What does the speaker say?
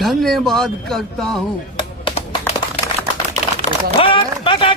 धन्यवाद करता हूँ। भारत माता।